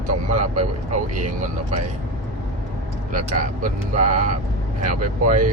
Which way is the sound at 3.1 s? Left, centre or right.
Right.